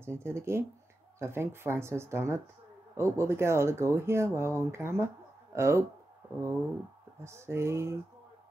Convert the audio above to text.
Into the game. So I think France has done it. Oh, will we get another goal here while on camera? Oh, let's see.